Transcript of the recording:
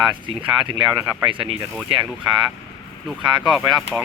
สินค้าถึงแล้วนะครับไปรษณีย์จะโทรแจ้งลูกค้า ลูกค้าก็ไปรับของ